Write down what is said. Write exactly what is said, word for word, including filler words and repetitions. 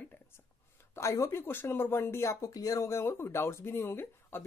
Answer. तो I hope ये question number one D आपको क्लियर हो गए होंगे, कोई डाउट्स भी नहीं होंगे। अब।